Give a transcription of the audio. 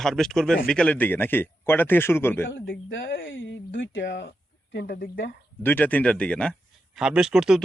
Harvest করবেন বিকালের দিকে নাকি কয়টা থেকে শুরু করবেন? বিকালের দিক দিয়ে, এই 2টা 3টার দিক দিয়ে। 2টা 3টার দিকে না? হারভেস্ট করতেও।